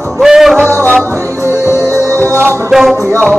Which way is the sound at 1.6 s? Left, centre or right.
Left.